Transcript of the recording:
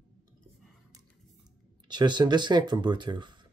Choose and disconnect from Bluetooth.